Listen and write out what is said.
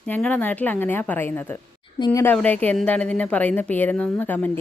ഞങ്ങളുടെ നാട്ടിൽ അങ്ങനെയാണ് പറയുന്നത്. നിങ്ങളുടെ അവിടെയൊക്കെ എന്താണ് ഇതിനെ പറയുന്ന പേരെന്നൊന്ന് കമൻറ്റ്.